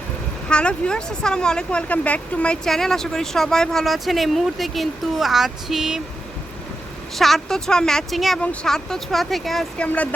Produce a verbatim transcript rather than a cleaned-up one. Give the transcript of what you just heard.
Hello viewers, আসসালামু আলাইকুম, welcome back to my channel. আশা করি সবাই ভালো আছেন। এই মুহূর্তে কিন্তু আছি সার্থ ছোঁয়া ম্যাচিংয়ে এবং সার্থ ছোঁয়া থেকে আজকে আমরা।